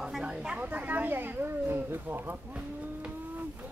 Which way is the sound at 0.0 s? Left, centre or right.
Centre.